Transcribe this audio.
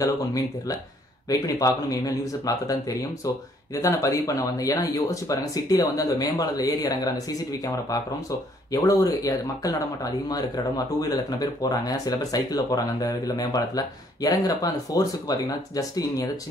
அளவுக்கு உண்மைன்னு தெரியல. வெயிட் பண்ணி பார்க்கணும். இனிமேல் நியூஸ் பார்த்தா தான் தெரியும். ஸோ இதை தான் நான் பதிவு பண்ண வந்தேன். ஏன்னா யோசிச்சு பாருங்க, சிட்டியில் வந்து அந்த மேம்பாலத்தில் ஏறி இறங்குற அந்த சிசிடிவி கேமரா பார்க்குறோம். ஸோ எவ்வளோ ஒரு மக்கள் நடமாட்டம் அதிகமாக இருக்கிற இடமா, டூ வீலர் எத்தனை பேர் போகிறாங்க, சில பேர் சைக்கிளில் போகிறாங்க. அந்த இதில் மேம்பாலத்தில் இறங்குறப்ப அந்த ஃபோர்ஸுக்கு பார்த்தீங்கன்னா ஜஸ்ட் இங்கே ஏதாவது